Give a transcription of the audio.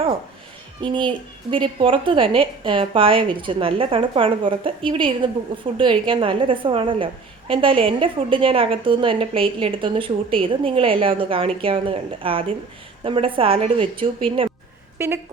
ഇനി ഇവർ പുറത്ത് തന്നെ പായ വിരിച്ചു. നല്ല തണുപ്പാണ് പുറത്ത്. ഇവിടെ ഇരുന്ന് ഫുഡ് കഴിക്കാൻ നല്ല രസമാണല്ലോ. എന്തായാലും എന്റെ ഫുഡ് ഞാൻ അകത്തുനിന്ന് തന്നെ പ്ലേറ്റിലെടുത്തൊന്ന് ഷൂട്ട് ചെയ്ത് നിങ്ങളെല്ലാം ഒന്ന് കാണിക്കാമെന്ന് കണ്ട് ആദ്യം നമ്മുടെ സാലഡ് വെച്ചു. പിന്നെ പിന്നെ.